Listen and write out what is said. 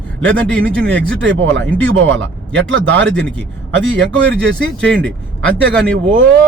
లేదంటే ఈ నుంచి నేను ఎగ్జిట్ అయిపోవాలా, ఇంటికి పోవాలా, ఎట్లా దారి దీనికి, అది ఎంక్వైరీ చేసి చేయండి. అంతేగాని ఓ